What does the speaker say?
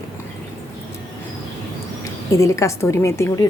ഇതിൽ കസ്തൂരി മേത്തിയും കൂടി.